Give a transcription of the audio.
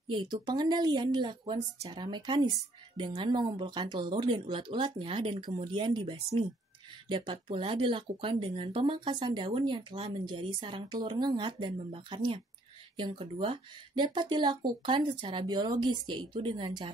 Yaitu pengendalian dilakukan secara mekanis dengan mengumpulkan telur dan ulat-ulatnya dan kemudian dibasmi. Dapat pula dilakukan dengan pemangkasan daun yang telah menjadi sarang telur ngengat dan membakarnya. Yang kedua, dapat dilakukan secara biologis, yaitu dengan cara